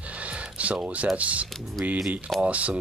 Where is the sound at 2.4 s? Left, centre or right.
Right.